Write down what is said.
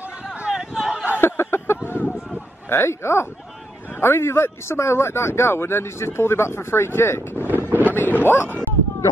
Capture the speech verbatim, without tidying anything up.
Hey, oh. I mean, you let somehow let that go and then he's just pulled it back for a free kick. I mean, what?